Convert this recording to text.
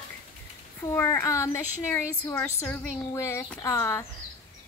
For missionaries who are serving with